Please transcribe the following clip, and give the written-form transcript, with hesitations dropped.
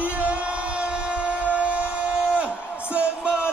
Saint.